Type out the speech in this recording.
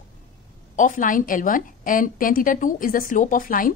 of line L1 and tan theta 2 is the slope of line.